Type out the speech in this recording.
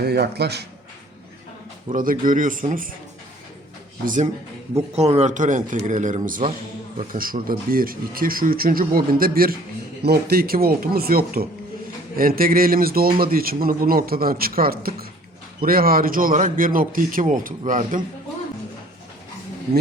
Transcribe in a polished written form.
Yaklaş. Burada görüyorsunuz. Bizim buck konvertör entegrelerimiz var. Bakın şurada 1, 2, şu üçüncü bobinde 1.2 voltumuz yoktu. Entegre elimizde olmadığı için bunu bu noktadan çıkarttık. Buraya harici olarak 1.2 volt verdim.